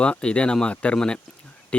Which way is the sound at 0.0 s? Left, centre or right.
Left.